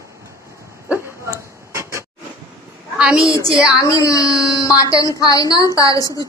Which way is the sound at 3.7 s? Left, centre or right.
Left.